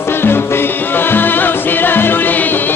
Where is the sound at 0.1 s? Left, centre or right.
Left.